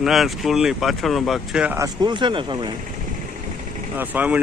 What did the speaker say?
નારાયણ સ્કૂલની પાછળનો ભાગ છે. આ સ્કૂલ છે ને સ્વામિનારાયણ, આ સ્વામિનારાયણ.